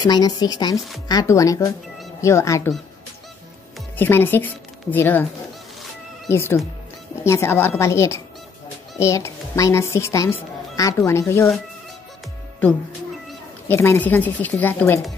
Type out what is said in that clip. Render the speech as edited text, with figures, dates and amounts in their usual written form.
Minus 6 times R2 भनेको यो R2, 6 minus 6 0 is 2। यहाँ छ अब अर्को पालि 8 minus 6 times R2 भनेको यो 2, 8 minus 6 1 6 6 2 जा 12।